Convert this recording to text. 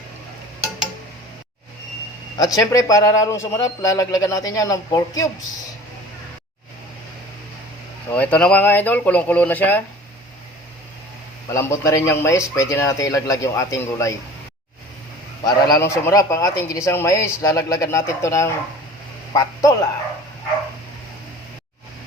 At syempre, para lalong sumarap, lalaglagan natin yan ng 4 cubes. So ito na mga idol, kulong-kulo na siya. Malambot na rin yung mais, pwede na natin ilaglag yung ating gulay. Para lalong sumarap ang ating ginisang mais, lalaglagan natin to ng patola.